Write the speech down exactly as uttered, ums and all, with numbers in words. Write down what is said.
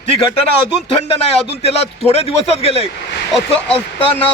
ती घटना अजून थंड नाही, अजून त्याला थोडे दिवसच गेले. असं असताना.